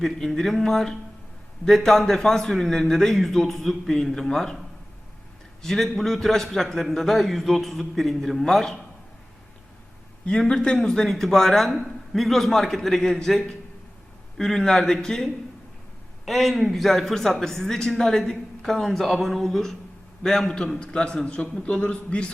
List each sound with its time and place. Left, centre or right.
0.0 s a man's voice: centre
5.6 s a man's voice: centre
10.5 s a man's voice: centre